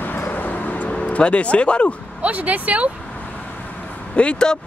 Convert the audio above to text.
Tu vai descer, Guaru? Oxe, desceu. Eita.